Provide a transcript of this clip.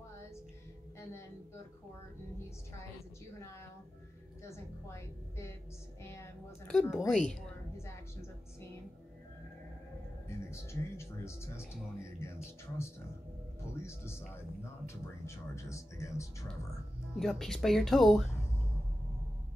Was, and then go to court, and he's tried as a juvenile, doesn't quite fit, and wasn't Good boy. For his actions at the scene. In exchange for his testimony against Trustin, police decide not to bring charges against Trevor. You got pieced by your toe.